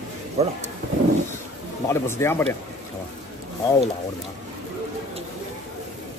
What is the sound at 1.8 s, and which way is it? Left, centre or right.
Speech, centre.